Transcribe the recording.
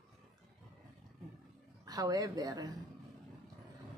However,